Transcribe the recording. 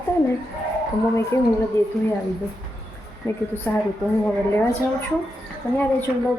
હતા ને, તો મમ્મી કે હું નદીએ ધોઈ આવી દઉં. મેં કીધું સારું, તો હું હવે લેવા જાઉં છું. બન્યા રહેજો.